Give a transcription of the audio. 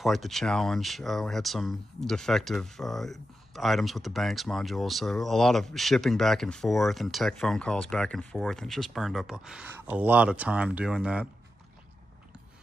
Quite the challenge. We had some defective items with the Banks module, so a lot of shipping back and forth and tech phone calls back and forth, and it just burned up a lot of time doing that.